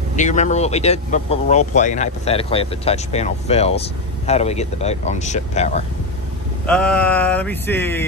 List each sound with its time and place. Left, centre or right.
0.1 s speech: centre
6.6 s speech: centre